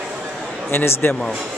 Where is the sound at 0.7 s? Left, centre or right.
Left.